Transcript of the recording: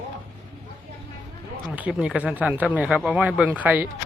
คลิปนี้ก็สั้นๆซ้ำนี่ครับเอาไว้เบิ่งไข่